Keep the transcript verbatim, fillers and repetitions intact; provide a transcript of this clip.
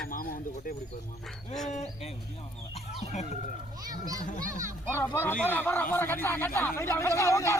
மாமா வந்து கொட்டையை பிடிப்பாரு மாமா. போறா போறா போறா போறா போறா கட்டா கட்டா.